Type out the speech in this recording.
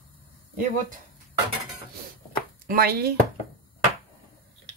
И вот мои.